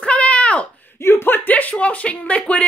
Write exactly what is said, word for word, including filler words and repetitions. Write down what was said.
Come out. You put dishwashing liquid